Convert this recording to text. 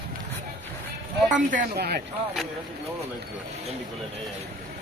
આમ તેનું.